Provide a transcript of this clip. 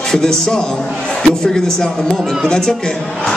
For this song. You'll figure this out in a moment, but that's okay.